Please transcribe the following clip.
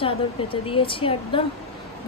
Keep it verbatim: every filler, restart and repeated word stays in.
চাদর পেতে দিয়েছি একদম।